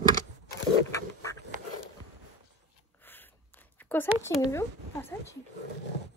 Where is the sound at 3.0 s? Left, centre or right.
Centre.